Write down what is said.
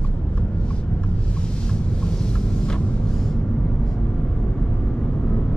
(no speech)